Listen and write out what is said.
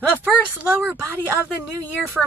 The first lower body of the new year for